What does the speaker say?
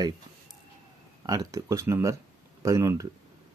அடுத்து question number 11.